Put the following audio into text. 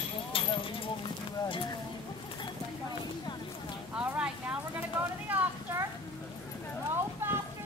All right, now we're going to go to the oxer. No faster.